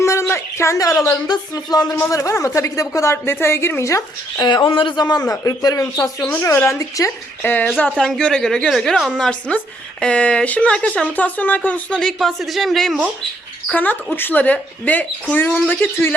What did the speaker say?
Bunların da kendi aralarında sınıflandırmaları var ama tabii ki de bu kadar detaya girmeyeceğim. Onları zamanla ırkları ve mutasyonları öğrendikçe zaten göre göre göre göre anlarsınız. Şimdi arkadaşlar, mutasyonlar konusunda da ilk bahsedeceğim rainbow. Kanat uçları ve kuyruğundaki tüyler.